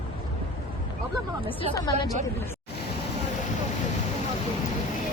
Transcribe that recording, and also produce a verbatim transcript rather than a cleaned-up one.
Ablam bana mesaj İstiyorsan benden çekebilirsin.